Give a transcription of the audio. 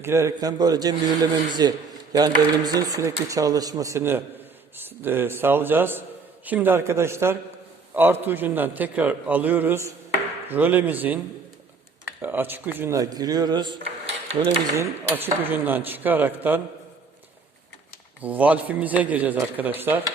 Girerekten böylece mühürlememizi, yani devremizin sürekli çalışmasını sağlayacağız. Şimdi arkadaşlar, artı ucundan tekrar alıyoruz. Rölemizin açık ucuna giriyoruz. Rölemizin açık ucundan çıkaraktan valfimize gireceğiz arkadaşlar.